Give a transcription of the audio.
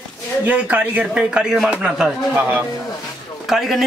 ये कारीगर पे कारीगर माल बनाता है। हाँ हाँ। कारीगर ने।